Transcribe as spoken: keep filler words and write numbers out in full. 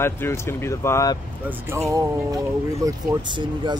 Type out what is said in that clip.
Through, it's gonna be the vibe. Let's go. We look forward to seeing you guys.